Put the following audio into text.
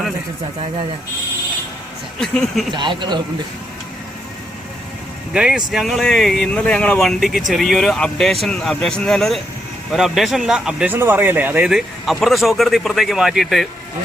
Guys, ഞങ്ങൾ ഇന്നലെ ഞങ്ങളെ വണ്ടിക്ക് ചെറിയൊരു അപ്ഡേഷൻ ഒരു അപ്ഡേഷൻ അല്ല, അപ്ഡേഷൻ എന്ന് പറയല്ലേ, അതായത് അപ്പുറത്തെ ഷോക്ക് എടുത്ത് ഇപ്പുറത്തേക്ക് മാറ്റിയിട്ട്.